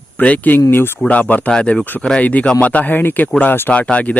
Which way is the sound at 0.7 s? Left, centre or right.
Left.